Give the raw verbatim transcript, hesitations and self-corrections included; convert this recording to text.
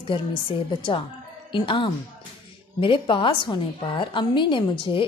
गर्मी से बचा। इनाम। मेरे पास होने पर अम्मी ने मुझे।